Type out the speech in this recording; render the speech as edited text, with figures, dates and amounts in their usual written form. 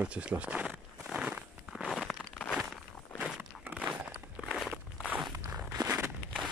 Otsast lässt.